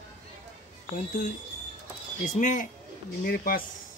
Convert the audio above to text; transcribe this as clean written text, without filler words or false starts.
परंतु इसमें मेरे पास।